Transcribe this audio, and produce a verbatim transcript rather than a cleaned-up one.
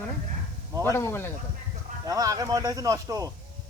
কটা মোবাইল লাগে তোর? এখন আগের মোবাইলটা হচ্ছে নষ্ট।